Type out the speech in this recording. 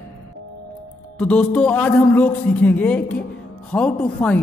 तो दोस्तों आज हम लोग सीखेंगे कि how to find.